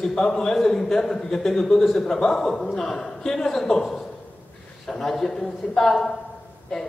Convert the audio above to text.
Prinsipal no es el intérprete ke tiene todo ese travajo? No, no. Kien es entonses? Shanaji prinsipal es